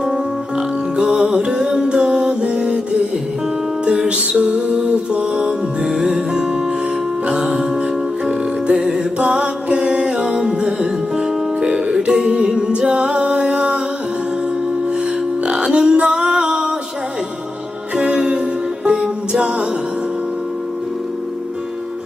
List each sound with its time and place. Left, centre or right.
0.0 s music: centre
3.8 s music: centre
4.4 s music: right
15.7 s music: right
17.9 s music: right